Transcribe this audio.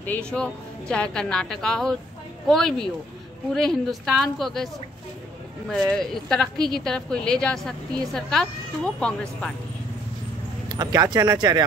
प्रदेश हो, चाहे कर्नाटका हो, कोई भी हो, पूरे हिंदुस्तान को अगर तरक्की की तरफ कोई ले जा सकती है सरकार तो वो कांग्रेस पार्टी है। आप क्या कहना चाह रहे हैं?